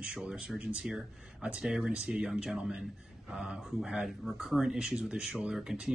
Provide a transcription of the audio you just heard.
Shoulder surgeons here. Today we're going to see a young gentleman who had recurrent issues with his shoulder, continued.